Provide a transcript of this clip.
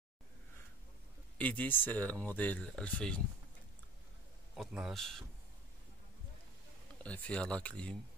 i10 موديل 2012، فيها la clim.